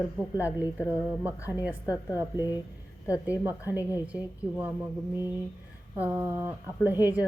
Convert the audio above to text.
भूक लागली तर मखाणे असतात आपले, तर ते मखाणे घ्यायचे किंवा मग मी आपलं हे जे.